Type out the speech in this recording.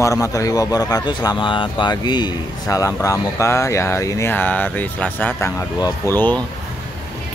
Warahmatullahi wabarakatuh. Selamat pagi, salam pramuka. Ya, hari ini hari Selasa tanggal 27